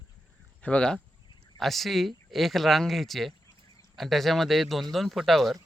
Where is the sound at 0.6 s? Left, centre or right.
Centre.